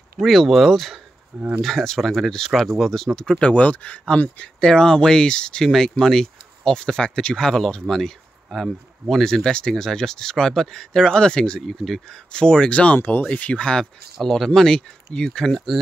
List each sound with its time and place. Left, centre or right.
0.2 s speech: centre; by 4.0 s left
4.6 s speech: centre
11.6 s speech: centre
12.3 s speech: centre
12.7 s speech: left
14.2 s speech: centre